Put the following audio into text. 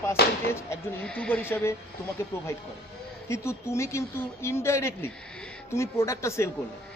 Percentage একজন YouTuber হিসাবে তোমাকে প্রোভাইড করে, কিন্তু তুমি কিন্তু ইনডাইরেক্টলি তুমি প্রোডাক্টটা সেল করলে।